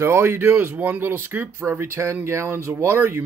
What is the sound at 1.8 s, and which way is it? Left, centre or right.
Speech, right.